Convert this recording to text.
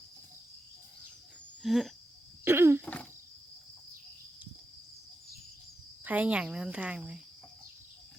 ไผย่างในหนทางเลย